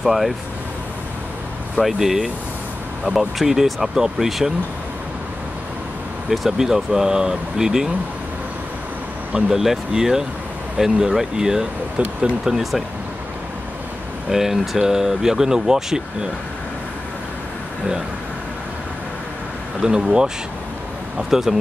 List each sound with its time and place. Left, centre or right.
0.0 s speech: centre
1.8 s speech: centre
6.3 s speech: centre
9.5 s speech: centre
12.0 s speech: right
12.4 s speech: centre
14.3 s speech: centre
19.8 s speech: centre
21.3 s speech: centre